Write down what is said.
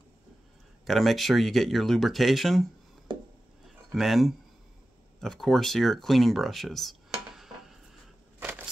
Got to make sure you get your lubrication. And then, of course, your cleaning brushes.